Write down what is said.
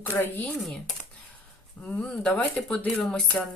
Україні. Давайте подивимося.